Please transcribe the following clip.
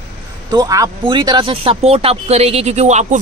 तो आप पूरी तरह से सपोर्ट आप करेंगे, क्योंकि वो आपको।